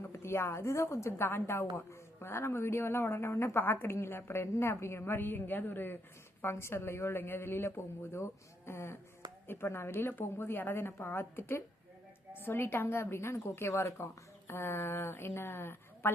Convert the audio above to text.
பற்றியா, அதுதான் கொஞ்சம் காண்டாகும். அதான் நம்ம வீடியோவெல்லாம் உடனே உடனே பார்க்குறீங்களே, அப்புறம் என்ன அப்படிங்கிற மாதிரி எங்கேயாவது ஒரு ஃபங்க்ஷன்லையோ இல்லை எங்கேயாவது வெளியில் போகும்போதோ, இப்போ நான் வெளியில் போகும்போது யாராவது என்னை பார்த்துட்டு சொல்லிட்டாங்க அப்படின்னா எனக்கு ஓகேவாக இருக்கும். என்ன.